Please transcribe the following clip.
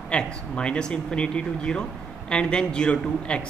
x, minus infinity to 0 and then 0 to x.